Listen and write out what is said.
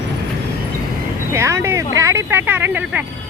ఏమండి బ్రాడీపేట అరండల్పేట.